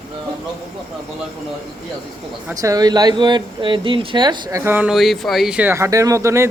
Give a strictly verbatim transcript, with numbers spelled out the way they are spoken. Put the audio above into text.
আমরা আমরাও বলবো, আপনার বলার কোনো ই আছে, স্কোপ আছে। আচ্ছা, ওই লাইভ ওয়েট দিন শেষ, এখন ওই ইসে হাটের মতনই।